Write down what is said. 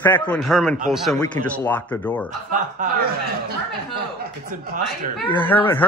Fact, when Herman pulls in, we can just lock the door. Herman who? It's imposter. Yeah, Herman.